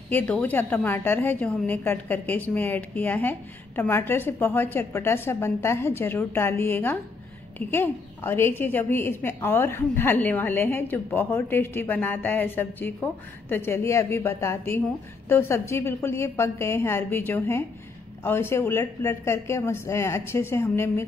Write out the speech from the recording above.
ये 2 टमाटर है जो हमने कट करके इसमें ऐड किया है। टमाटर से बहुत चटपटा सा बनता है, ज़रूर डालिएगा, ठीक है। और एक चीज़ अभी इसमें और हम डालने वाले हैं जो बहुत टेस्टी बनाता है सब्जी को, तो चलिए अभी बताती हूँ। तो सब्जी बिल्कुल ये पक गए हैं अरबी जो है, और इसे उलट पुलट करके अच्छे से हमने मिक्स।